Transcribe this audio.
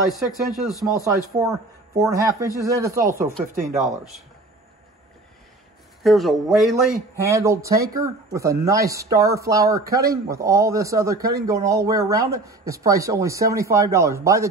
6 inches, small size 4, 4.5 inches, and it's also $15. Here's a Whaley handled tanker with a nice starflower cutting with all this other cutting going all the way around it. It's priced only $75. By the